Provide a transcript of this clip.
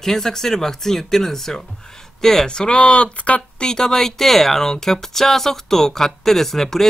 検索すれば普通に売ってるんですよ。で、それを使っていただいて、キャプチャーソフトを買ってですね、プレイ